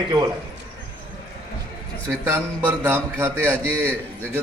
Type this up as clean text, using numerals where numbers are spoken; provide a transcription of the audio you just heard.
કેવો લાગે? શ્વેતાંબર ધામ ખાતે આજે જગત.